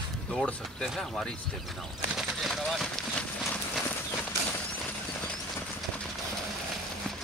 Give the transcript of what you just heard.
दौड़ सकते हैं, हमारी स्टेमिना हो।